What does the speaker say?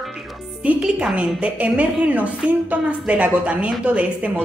Cíclicamente emergen los síntomas del agotamiento de este modelo.